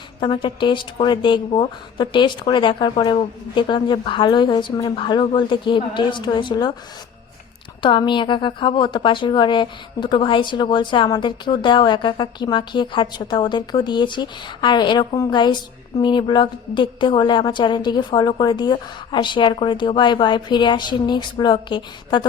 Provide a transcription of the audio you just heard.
তো আমি একটা টেস্ট করে দেখব। তো টেস্ট করে দেখার পরে দেখলাম যে ভালোই হয়েছে, মানে ভালো বলতে কি হেভি টেস্ট হয়েছিল। তো আমি একা একা খাবো, তো পাশের ঘরে দুটো ভাই ছিল, বলছে আমাদেরকেও দাও, একা একা কি মাখিয়ে খাচ্ছ, তা ওদেরকেও দিয়েছি। আর এরকম guys mini blog দেখতে হলে আমার চ্যানেলটিকে ফলো করে দিও আর শেয়ার করে দিও। বাই বাই, ফিরে আসি নেক্সট ব্লগে। তত।